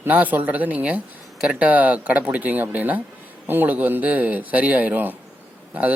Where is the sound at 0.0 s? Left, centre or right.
Right.